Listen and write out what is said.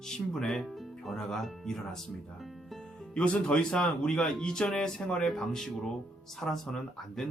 신분의 변화가 일어났습니다. 이것은 더 이상 우리가 이전의 생활의 방식으로 살아서는 안 된다.